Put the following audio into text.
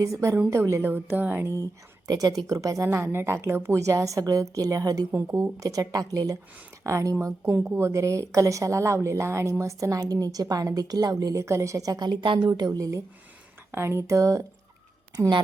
भरून ठेवलेलं होतं आणि त्याच्यात 1 रुपयाचा नाणं टाकलं, पूजा सगळं केलं, हळदी कुंकू त्याच्यात टाकलेलं आणि मग कुंकू वगैरे कलशाला लावलेला आणि मस्त नागिनीचे पानं देखील लावलेले, कलशाच्या खाली तांदूळ ठेवलेले आणि इथं.